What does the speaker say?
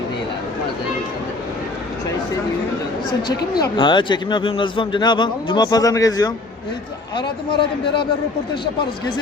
Değil abi. Bazen insan çay seviyor. Sen çekim mi yapıyorsun? Ha, çekim yapıyorum Nazif amca, ne yapalım? Cuma pazarını geziyorum. Evet, aradım aradım, beraber röportaj yaparız. Gezelim.